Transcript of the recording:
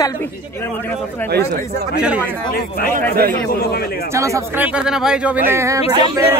चलो सब्सक्राइब कर देना भाई जो भी नए हैं वीडियो पे।